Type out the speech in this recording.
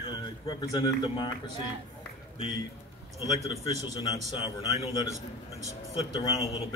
Representative democracy, the elected officials are not sovereign. I know that has been flipped around a little bit.